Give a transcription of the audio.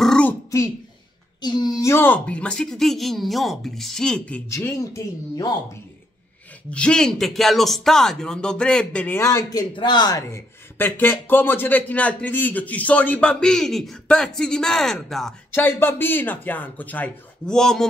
Brutti ignobili, ma siete degli ignobili, siete gente ignobile. Gente che allo stadio non dovrebbe neanche entrare, perché come ho già detto in altri video ci sono i bambini, pezzi di merda. C'hai il bambino a fianco, c'hai uomo.